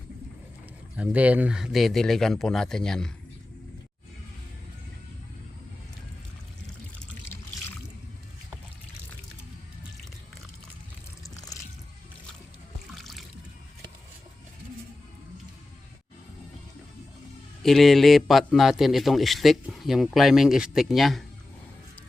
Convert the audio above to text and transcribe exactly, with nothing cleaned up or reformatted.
And then, didiligan po natin yan. Ililipat natin itong stick, yung climbing stick niya.